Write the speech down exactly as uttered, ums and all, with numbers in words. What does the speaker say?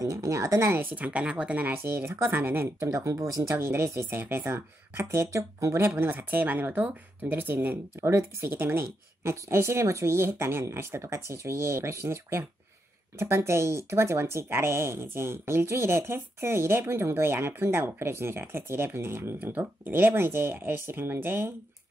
왜냐면 어떤 날은 LC 잠깐 하고 어떤 날은 알씨를 섞어서 하면은 좀 더 공부 진척이 느릴 수 있어요. 그래서 파트에 쭉 공부를 해보는 것 자체만으로도 좀 늘을 수 있는, 오를 수 있기 때문에 엘씨를 뭐 주 이 회 했다면 알씨도 똑같이 주 이 회 해주시는 게 좋고요. 첫 번째, 두 번째 원칙 아래에 이제 일주일에 테스트 일 회분 정도의 양을 푼다고 목표를 해주시는 거죠. 테스트 일 회분의 양 정도. 일 회분은 이제 LC 백 문제,